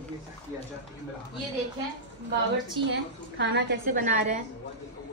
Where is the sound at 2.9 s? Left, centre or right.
Right.